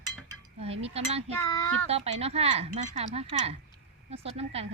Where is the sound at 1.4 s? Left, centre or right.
Centre.